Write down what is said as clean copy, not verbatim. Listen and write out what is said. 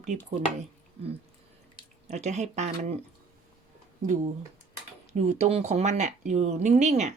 รีบคนเลย เราจะให้ปลามัน อยู่ตรงของมันน่ะ อยู่นิ่งๆอ่ะ